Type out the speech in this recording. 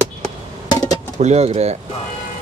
Puliyogare.